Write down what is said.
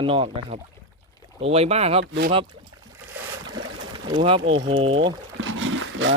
นอกนะครับ ตัวไวมากครับดูครับ ดูครับ โอ้โห